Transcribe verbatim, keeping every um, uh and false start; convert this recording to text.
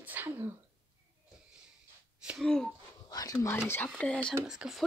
Zange. Oh, warte mal, ich habe da ja schon was gefunden.